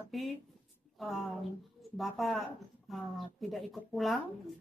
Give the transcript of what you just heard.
Tapi Bapak tidak ikut pulang.